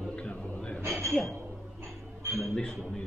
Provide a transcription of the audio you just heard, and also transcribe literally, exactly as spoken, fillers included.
The car over there. Yeah. And then this one is.